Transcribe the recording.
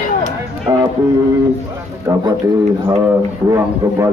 Tapi dapat dibuang kembali.